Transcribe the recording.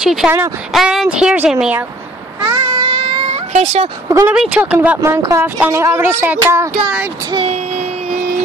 YouTube channel, and here's Amy out. Okay, so we're going to be talking about Minecraft, and I already said that. Down to.